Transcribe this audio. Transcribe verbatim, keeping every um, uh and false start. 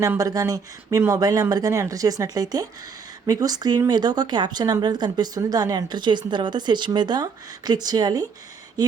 Number కానీ మీ mobile number కానీ enter చేసినట్లయితే మీకు స్క్రీన్ మీద ఒక క్యాప్చా నెంబర్ అనేది కనిపిస్తుంది. దాన్ని ఎంటర్ చేసిన తర్వాత సెర్చ్ మీద క్లిక్ చేయాలి. ఈ.